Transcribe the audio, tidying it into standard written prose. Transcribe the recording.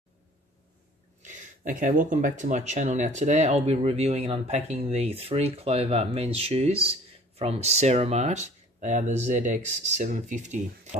Okay, welcome back to my channel. Now today I'll be reviewing and unpacking the 3 Clover men's shoes from Saramart. They are the ZX750.